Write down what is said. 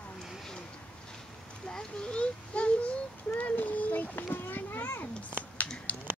Mommy, mommy, mommy. Like my own hands.